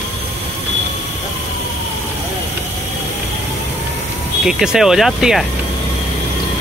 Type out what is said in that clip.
Kick से हो जाती है।